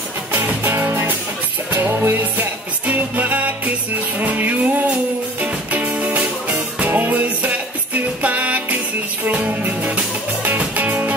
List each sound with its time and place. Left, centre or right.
0.3 s music: right